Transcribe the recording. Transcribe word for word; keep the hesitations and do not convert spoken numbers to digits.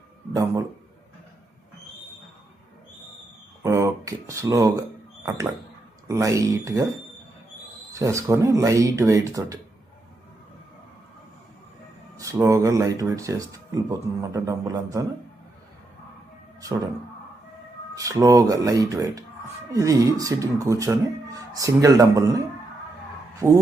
Dumbbell. Okay, స్లోగా అట్లా లైట్గా చేసుకొని లైట్ వెయిట్ తోటి స్లోగా లైట్ వెయిట్ చేస్తూ వెళ్ళిపోతుంది అన్నమాట డంబుల్ అంతా. చూడండి, స్లోగా లైట్ వెయిట్. ఇది సిట్టింగ్ కూర్చొని సింగిల్ డంబుల్ని.